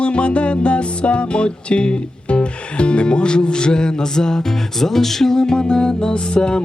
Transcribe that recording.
Мене на самоті, не можу вже назад, залишили мене на самоті.